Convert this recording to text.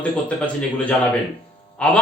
করতে পারছেন এগুলো জানাবেন। আবার।